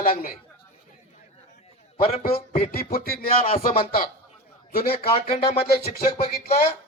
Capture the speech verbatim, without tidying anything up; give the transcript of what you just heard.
लागलोय, परंतु भेटीपुरती ज्ञान असं म्हणतात. जुन्या कालखंडामधले शिक्षक बघितलं.